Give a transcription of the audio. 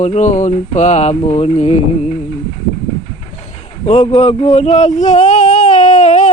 পাবনি। ও গো গুরু।